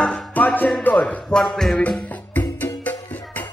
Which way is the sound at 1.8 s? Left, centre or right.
Left.